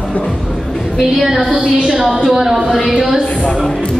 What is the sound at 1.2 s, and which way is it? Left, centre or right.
A woman's voice, centre.